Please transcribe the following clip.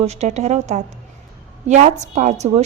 गोष्ट ठरवतात. याच पाच गोष्टी.